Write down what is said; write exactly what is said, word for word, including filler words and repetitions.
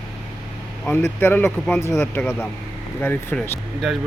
Only তেরো লক্ষ পঞ্চাশ হাজার টাকা দাম। গাড়ি ফ্রেশ। ড্যাশবোর্ড।